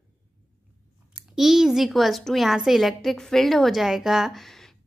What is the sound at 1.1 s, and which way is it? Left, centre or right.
A woman's voice, centre.